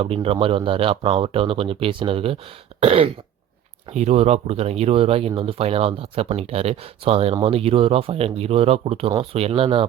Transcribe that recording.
அப்படின்ற மாதிரி வந்தார். அப்புறம் அவர்கிட்ட வந்து கொஞ்சம் பேசினதுக்கு 20 ரூபா கொடுக்குறேன், 20 ரூபாய்க்கு என்னை வந்து ஃபைனலாக வந்து அக்செப்ட் பண்ணிக்கிட்டாரு. ஸோ அதை நம்ம வந்து 20 ரூபா 20 ரூபா கொடுத்துறோம். ஸோ என்னென்ன